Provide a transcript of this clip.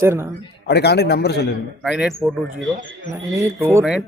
சரிண்ணா. அப்படியே contact number சொல்லிடுங்க. 98420 984. 29.